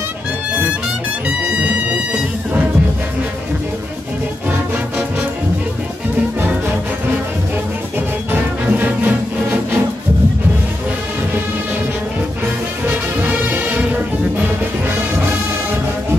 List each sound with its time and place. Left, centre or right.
1.2 s music: centre
8.3 s music: right
12.8 s music: right